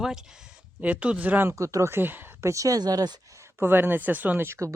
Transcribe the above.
Тут зранку трохи пече, зараз повернеться сонечко.